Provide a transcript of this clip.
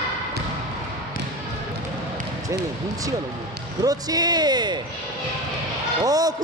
쟤는 눈치가 너무. 그렇지.